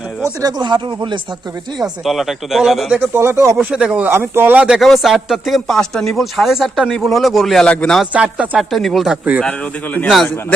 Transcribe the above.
প্রতিটা গরু হাঁটুর উপর লেজ থাকতে হবে, ঠিক আছে? তলাটা একটু তলাটা দেখে, তলাটা অবশ্যই দেখাবো। আমি তলা দেখাবো 4টা থেকে 5টা নিবল, 4.5টা নিবল হলে গরু লিয়া লাগবে না, আমার 4টা নিবল থাকতে হবে। চারের অধিক হলে নেওয়া লাগবে না।